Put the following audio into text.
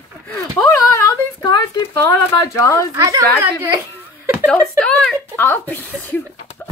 Hold on, all these cards keep falling on my drawers. I know what I'm doing. Don't start. I'll beat you.